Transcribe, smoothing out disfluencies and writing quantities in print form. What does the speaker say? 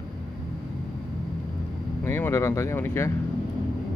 Ini model rantainya unik ya.